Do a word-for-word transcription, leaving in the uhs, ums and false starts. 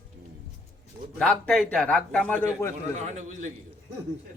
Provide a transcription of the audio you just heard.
রাগটা এটা, রাগটা আমাদের উপরে তুলে। বুঝলে কি?